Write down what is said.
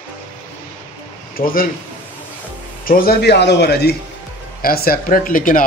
Trouser भी all over है जी, है सेपरेट लेकिन।